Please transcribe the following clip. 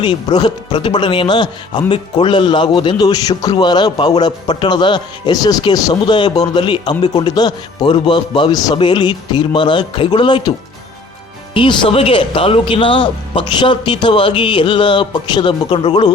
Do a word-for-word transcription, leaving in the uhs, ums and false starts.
ಬೃಹತ್ ಪ್ರತಿಭಟನೆಯನ್ನು ಹಮ್ಮಿಕೊಳ್ಳಲಾಗುವುದೆಂದು ಶುಕ್ರವಾರ ಪಾವಗಡ ಪಟ್ಟಣದ ಎಸ್ಎಸ್ಕೆ ಸಮುದಾಯ ಭವನದಲ್ಲಿ ಹಮ್ಮಿಕೊಂಡಿದ್ದ ಪೂರ್ವಭಾವಿ ಸಭೆಯಲ್ಲಿ ತೀರ್ಮಾನ ಕೈಗೊಳ್ಳಲಾಯಿತು. ಈ ಸಭೆಗೆ ತಾಲೂಕಿನ ಪಕ್ಷಾತೀತವಾಗಿ ಎಲ್ಲ ಪಕ್ಷದ ಮುಖಂಡರುಗಳು.